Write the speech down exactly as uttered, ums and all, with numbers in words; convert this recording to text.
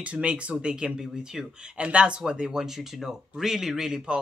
To make so they can be with you. And that's what they want you to know. Really, really powerful.